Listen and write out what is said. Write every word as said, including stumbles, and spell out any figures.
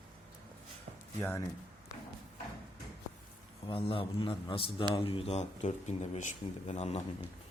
Yani vallahi bunlar nasıl dağılıyor daha dört binde beş binde ben anlamıyorum.